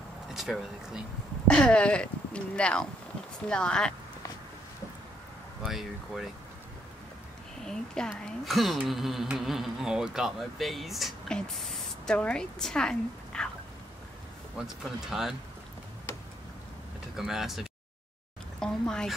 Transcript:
It's fairly clean. No, it's not. Why are you recording? Hey guys. Oh, it caught my face. It's story time out. Once upon a time, I took a massive Oh my.